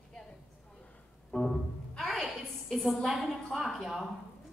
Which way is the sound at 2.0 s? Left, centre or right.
Centre.